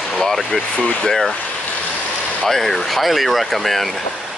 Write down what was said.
A lot of good food there. I highly recommend.